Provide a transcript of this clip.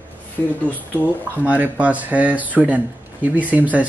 फिर दोस्तों हमारे पास है स्वीडन, ये भी सेम साइज़।